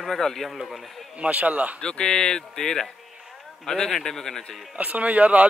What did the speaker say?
में कर लिया हम लोगों ने माशाल्लाह, जो कि देर है, आधे घंटे में करना चाहिए। असल में यार रात।